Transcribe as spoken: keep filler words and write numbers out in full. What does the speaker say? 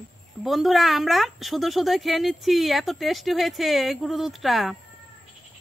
বন্ধুরা, আমরা শুধু শুধু খেয়ে নিচ্ছি, এত টেস্টি হয়েছে এই গুঁড়ো দুধটা।